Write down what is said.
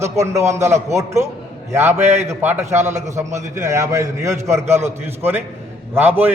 1100 కోట్లు 55 పాఠశాలలకు సంబంధించిన 55 నియోజకవర్గాల్లో తీసుకొని రాబోయే.